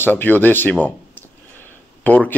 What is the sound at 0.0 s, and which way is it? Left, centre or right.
Speech, left.